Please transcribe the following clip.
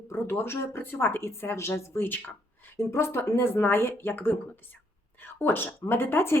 Продовжує працювати, і це вже звичка. Він просто не знає, як вимкнутися. Отже, медитація.